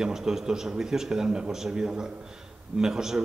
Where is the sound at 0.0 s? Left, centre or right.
Centre.